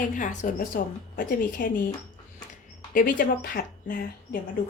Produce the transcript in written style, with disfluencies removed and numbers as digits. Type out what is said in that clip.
องค่ะ ส่วนผสมก็จะมีแค่นี้ เดี๋ยวบีจะมาผัดนะ เดี๋ยวมาดู